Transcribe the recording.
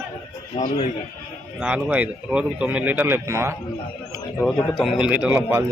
4-5. 4-5. రోజుకు 9 లీటర్లు చెప్తున్నావా? రోజుకు 9 లీటర్ల పాలు.